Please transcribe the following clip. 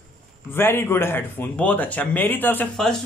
Very good headphone, बहुत अच्छा। मेरी तरफ से फर्स्ट।